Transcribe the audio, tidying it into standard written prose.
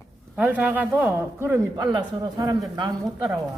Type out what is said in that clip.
발 작아도 걸음이 빨라서 사람들이 날 못 따라와.